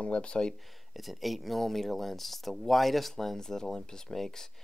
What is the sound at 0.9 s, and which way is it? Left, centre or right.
Speech, centre.